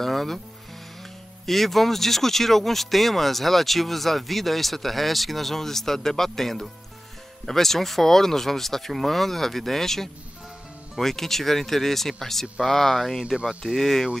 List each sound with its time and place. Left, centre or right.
0.0 s speech: centre
1.4 s speech: centre
13.5 s speech: centre
13.7 s speech: centre